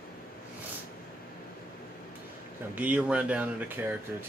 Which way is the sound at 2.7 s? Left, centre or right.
Centre.